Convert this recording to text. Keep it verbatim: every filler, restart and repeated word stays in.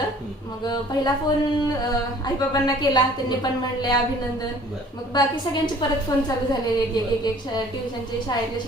मग पहिला फोन आई बाबांना केला, त्यांनी पण म्हणले अभिनंदन. बरं. मग बाकी सगळ्यांचे परत फोन चालू झाले, एक एक एक एक, ट्युशनचे, शाळेतले.